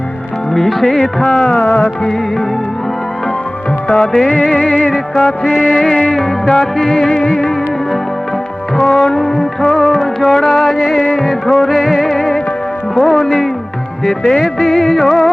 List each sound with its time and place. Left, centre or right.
0.5 s music: centre
1.2 s music: left
1.5 s music: left
3.8 s music: centre
4.1 s music: centre
6.1 s music: centre
8.7 s music: centre